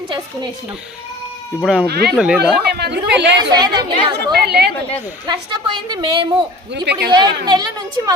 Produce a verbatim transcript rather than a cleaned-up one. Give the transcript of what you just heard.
చేసుకునేసినాం. ఇప్పుడు ఆమె గ్రూప్లో లేదా? గ్రూపే లేదండి మాకు. నష్టపోయింది మేము. ఇప్పుడు ఏడు నెలల నుంచి.